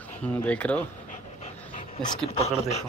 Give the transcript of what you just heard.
देख रहे हो इसकी पकड़ देखो।